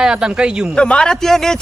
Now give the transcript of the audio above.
આયા તને કહી ગયું હું. તો મારા ત્યાં નહીં.